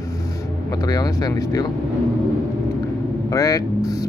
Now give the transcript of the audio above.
Materialnya stainless steel. Rex.